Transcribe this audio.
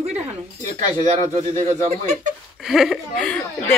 21,000मा ज्योति दिएको जम्मै।